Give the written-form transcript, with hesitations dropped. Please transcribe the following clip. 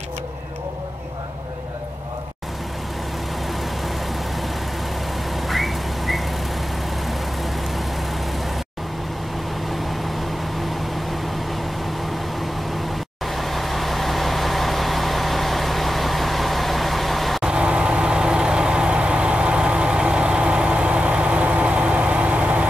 55分に発車いたします。